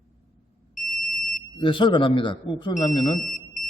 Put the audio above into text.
예, 소리가 납니다. 꾹 소리 나면은.